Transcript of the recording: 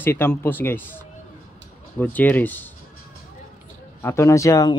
Si Tampos guys. Good cherries. Ato na siyang.